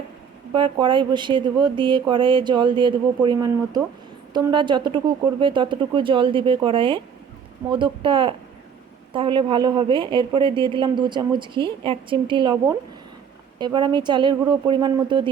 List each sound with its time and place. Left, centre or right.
0.5 s speech: centre